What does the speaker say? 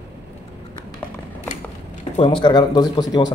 Podemos cargar dos dispositivos.